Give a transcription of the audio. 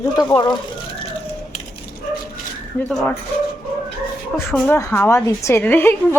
জুতো পরো, জুতো পর। খুব সুন্দর হাওয়া দিচ্ছে রে।